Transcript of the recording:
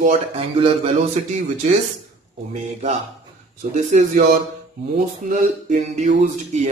Got angular velocity, which is omega. So this is your motional induced